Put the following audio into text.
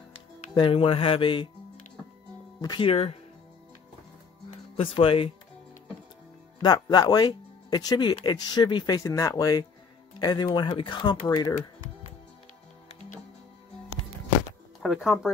Then we want to have a repeater this way, that way. It should be facing that way. And then we want to have a comparator.